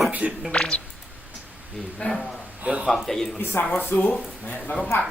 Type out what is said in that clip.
ผิด นี่ ด้วยความใจเย็นของ อีสั่งว่าสู แล้วก็ภาค